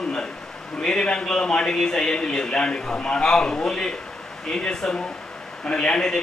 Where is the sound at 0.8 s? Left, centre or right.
Centre.